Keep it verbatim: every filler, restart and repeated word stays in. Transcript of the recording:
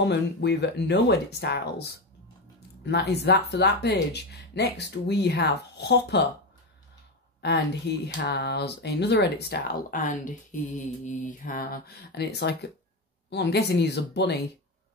Common with no edit styles. And that is that for that page. Next we have Hopper, and he has another edit style, and he has, and it's like, well, I'm guessing he's a bunny.